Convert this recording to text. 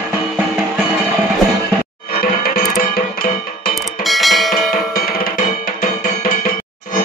(no speech)